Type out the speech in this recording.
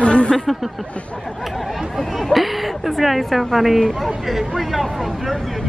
This guy is so funny. Okay, where y'all from? Jersey?